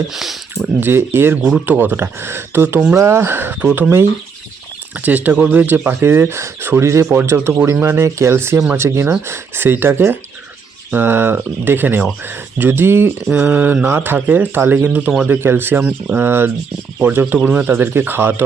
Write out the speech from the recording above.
যে এর গুরুত্ব কতটা। তো তোমরা প্রথমেই চেষ্টা করবে যে পাখিদের শরীরে পর্যাপ্ত পরিমাণে ক্যালসিয়াম আছে কি না সেইটাকে দেখে নেওয়া। যদি না থাকে তাহলে কিন্তু তোমাদের ক্যালসিয়াম পর্যাপ্ত পরিমাণে তাদেরকে খাওয়াতে।